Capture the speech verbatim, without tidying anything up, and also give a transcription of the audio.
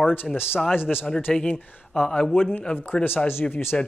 Parts and the size of this undertaking, uh, I wouldn't have criticized you if you said,